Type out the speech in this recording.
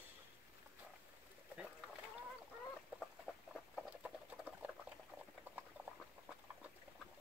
Sit.